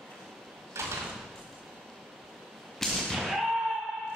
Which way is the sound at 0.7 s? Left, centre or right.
Right.